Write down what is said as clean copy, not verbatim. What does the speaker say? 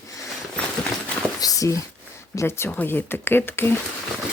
Тут всі для цього є етикетки.